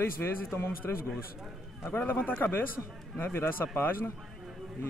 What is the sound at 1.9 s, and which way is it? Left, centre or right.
Speech, left.